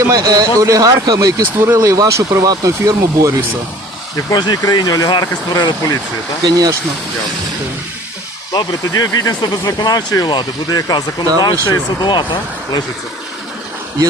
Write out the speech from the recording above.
Тими олігархами, які створили і вашу приватну фірму Борюса. І в кожній країні олігархи створили поліцію, так? Звісно. Ясно. Добре, тоді обійдемося без виконавчої влади. Буде яка? Законодавча і Та ви що? судова, так? Лишиться.